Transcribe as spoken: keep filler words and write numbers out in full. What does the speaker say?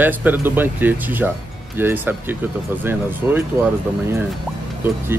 Véspera do banquete já. E aí, sabe o que que eu tô fazendo? Às oito horas da manhã, tô aqui.